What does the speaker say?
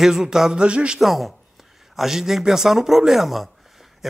Resultado da gestão. A gente tem que pensar no problema. É.